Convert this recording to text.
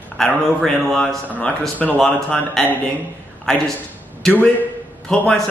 I don't overanalyze. I'm not gonna spend a lot of time editing. I just do it, put myself